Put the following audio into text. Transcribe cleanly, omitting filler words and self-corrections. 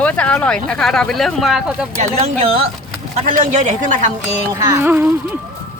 ว่าจะอร่อยนะคะ เราเป็นเรื่องมากเขาจะ อย่าเรื่องเยอะ เพราะถ้าเรื่องเยอะเดี๋ยวให้ขึ้นมาทำเองค่ะ